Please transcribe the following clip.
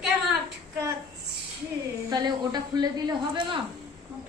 কেন আটকাচ্ছে? তাহলে ওটা খুলে দিলে হবে মা?